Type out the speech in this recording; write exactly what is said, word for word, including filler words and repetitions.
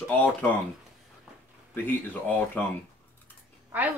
All tongue. The heat is all tongue. I